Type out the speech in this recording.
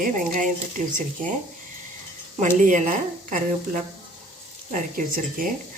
வெங்காயம் தட்டி வச்சுருக்கேன். மல்லி இலை, கருவேப்பிலை நறுக்கி வச்சுருக்கேன்.